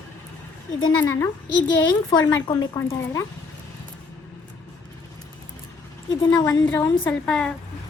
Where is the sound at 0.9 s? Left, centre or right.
Centre.